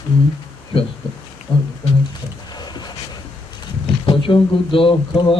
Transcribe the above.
I siostrę. O, Z pociągu dookoła.